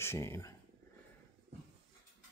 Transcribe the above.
Machine.